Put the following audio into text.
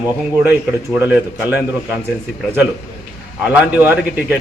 మొహం కూడా ఇక్కడ చూడలేదు కళ్యాణదుర్గం కాన్స్టిట్యున్సీ ప్రజలు. అలాంటి వారికి టికెట్.